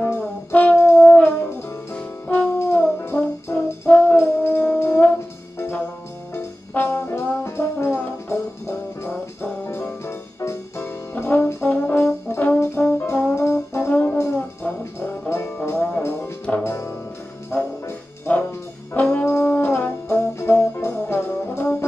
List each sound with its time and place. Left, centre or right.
0.0 s brass instrument: left
1.0 s music: left
2.6 s brass instrument: left
3.6 s music: left
6.3 s brass instrument: left
7.4 s music: left
12.5 s brass instrument: left
14.1 s music: left
17.5 s trombone: left
18.9 s brass instrument: left